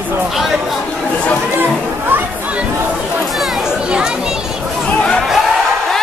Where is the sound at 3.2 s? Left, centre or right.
Centre.